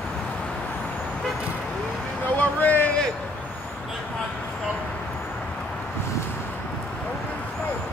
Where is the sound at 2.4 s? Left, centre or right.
Left.